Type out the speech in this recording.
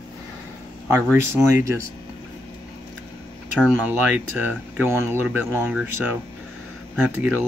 I recently just turned my light to go on a little bit longer, so I have to get a